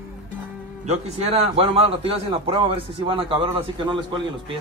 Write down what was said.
Yo quisiera, bueno, más al ratito hacen la prueba a ver si sí van a caber, ahora sí que no les cuelguen los pies.